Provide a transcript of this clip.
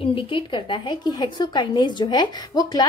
indicate करता है कि हेक्सोकाइनेज जो है वो क्लास